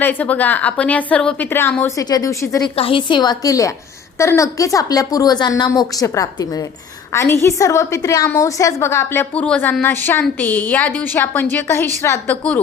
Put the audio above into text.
करायचं बघा, आपण या सर्व पित्रे अमावस्येच्या दिवशी जरी काही सेवा केल्या तर नक्कीच आपल्या पूर्वजांना मोक्षप्राप्ती मिळेल. आणि ही सर्व पित्रे अमावस्याच बघा आपल्या पूर्वजांना शांती. या दिवशी आपण जे काही श्राद्ध करू.